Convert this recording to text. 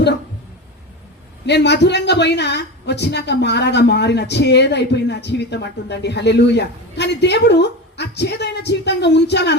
నేను మధురంగా పోయినా వచ్చినాక మారగా మారిన చేదైపోయిన జీవితం అంటుందండి. హల్లెలూయా. కానీ దేవుడు ఆ చేదైన జీవితంగా ఉంచాలని.